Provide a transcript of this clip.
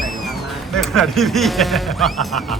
ในขณะที่พี่